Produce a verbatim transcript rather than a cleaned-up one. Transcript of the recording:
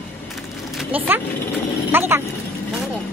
لسه؟ باقي كم؟